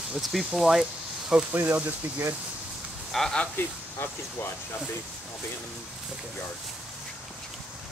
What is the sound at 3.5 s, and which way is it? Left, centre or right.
Speech, left.